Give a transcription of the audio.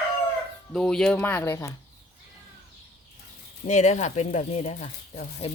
ดูเยอะมากเลยค่ะ นี่เลยค่ะ เป็นแบบนี้เลยค่ะ เดี๋ยวให้